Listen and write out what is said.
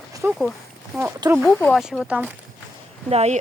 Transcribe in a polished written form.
Штуку. О, трубу побачив там. Да, і